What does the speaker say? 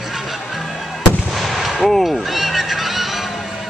Oh.